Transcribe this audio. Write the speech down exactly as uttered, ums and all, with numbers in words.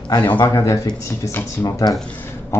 Allez, on va regarder affectif et sentimental.